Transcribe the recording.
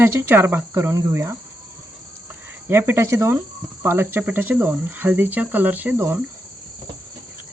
पिठाचे चार भाग करून घेऊया. या पिठाचे दोन, पालकच्या पिठाचे दोन, हळदीच्या कलरचे दोन.